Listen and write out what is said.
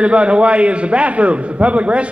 About Hawaii is the bathrooms, the public restrooms.